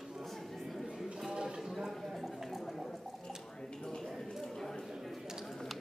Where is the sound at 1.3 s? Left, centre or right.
Centre.